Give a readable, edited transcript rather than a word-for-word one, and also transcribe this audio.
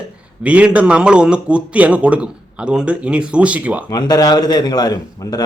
വീണ്ടും നമ്മൾ ഒന്ന് കുത്തി അങ്ങ് കൊടുക്കും. അതുകൊണ്ട് ഇനി സൂക്ഷിക്കുക. മണ്ടരാവരുതേ നിങ്ങളാരും.